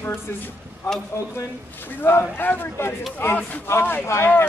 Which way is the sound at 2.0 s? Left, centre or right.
Left.